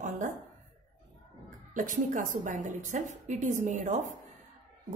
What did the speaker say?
On the Lakshmi Kasu bangle itself. It is made of